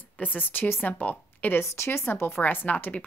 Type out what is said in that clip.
This is too simple. It is too simple for us not to be.